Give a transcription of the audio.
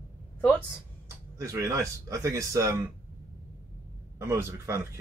Thoughts? I think it's really nice. I think it's I'm always a big fan of